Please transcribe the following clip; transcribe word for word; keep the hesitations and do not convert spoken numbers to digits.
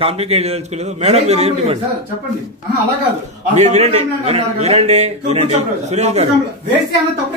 Complicate చేయదలుచుకోలేదు madam. మీరు ఏంటి sir చెప్పండి. అలా కాదు, మీరు వినండి, వినండి, వినండి సురేష్ గారు. వేసి అన్న తప్పుడు.